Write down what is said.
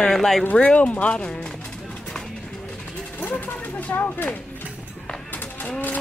Like real modern. What the fuck is a shower curtain?